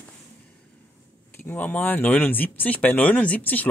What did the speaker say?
Kicken wir mal. 79. Bei 79